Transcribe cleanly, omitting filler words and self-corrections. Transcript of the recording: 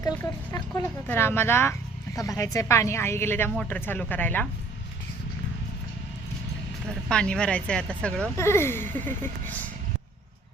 तर आम्हाला आता भरायचं आहे पाणी. आई गेले त्या मोटर चालू करायला, तर पाणी भरायचं आहे आता सगळं.